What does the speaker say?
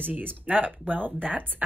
Disease. Well, that's